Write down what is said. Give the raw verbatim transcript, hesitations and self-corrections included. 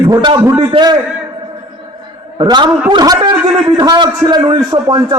ভোটাভুটিতে রামপুরহাটের যিনি বিধায়ক ছিলেন উনিশশো পঞ্চাশ।